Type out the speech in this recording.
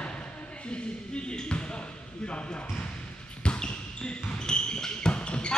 7-7。